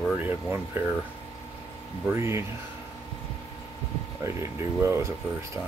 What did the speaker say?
Already had one pair breed. I didn't do well the first time.